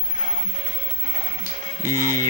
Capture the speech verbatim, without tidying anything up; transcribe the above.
Y